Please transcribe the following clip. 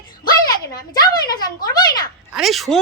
ভালো লাগে না, আমি যাবোই না, চান করবোই না। আরে।